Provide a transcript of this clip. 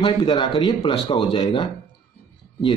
5 इधर आकर ये प्लस का हो जाएगा। ये।